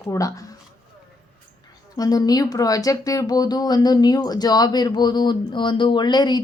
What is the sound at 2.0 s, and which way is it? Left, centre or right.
A woman's voice, left.